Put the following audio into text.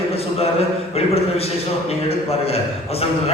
என்ன சொல்றாரு? வெளிப்படுத்தின விசேஷம் நீங்க எடுத்து பாருங்க. வசனத்துல.